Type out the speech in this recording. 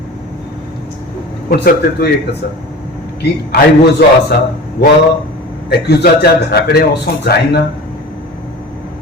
पूण सर, तेतून एक आसा की IO जो आसा हो एक्युजाच्या घरा कडेन वचोंक जायना.